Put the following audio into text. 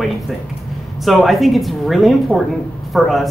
Way you think. So I think it's really important for us.